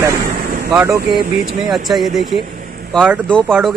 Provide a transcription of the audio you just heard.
पहाड़ों के बीच में। अच्छा ये देखिए पहाड़, दो पहाड़ों के।